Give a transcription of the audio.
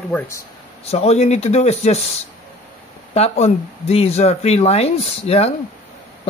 It works. So all you need to do is just tap on these three lines. Yan.